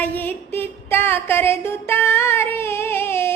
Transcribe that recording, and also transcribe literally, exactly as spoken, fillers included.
ಇತ್ತಿತ್ತ ಕರೆದು ತಾರೆ.